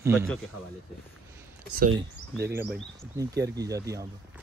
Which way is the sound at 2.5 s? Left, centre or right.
Centre.